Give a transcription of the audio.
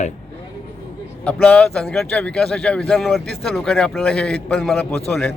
आपला चंदगडच्या विकासाच्या विजनवरतीच तर लोकांनी आपल्याला हे इथपर्यंत मला पोहोचवले.